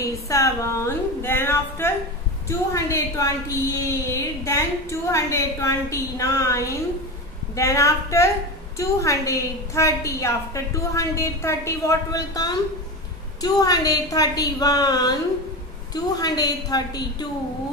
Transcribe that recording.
7, then after 228, then 229, then after 230. After 230 what will come? 231, 232,